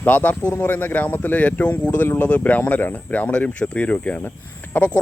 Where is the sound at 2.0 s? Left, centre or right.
Left.